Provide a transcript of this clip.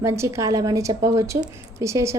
మంచి కాలం అని చెప్పవచ్చు. విశేష.